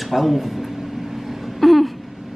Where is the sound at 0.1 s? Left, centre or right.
Centre.